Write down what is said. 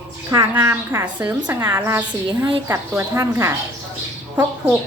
ค่ะงามค่ะ เสริมสง่าราศีให้กับตัวท่านค่ะ พกผูก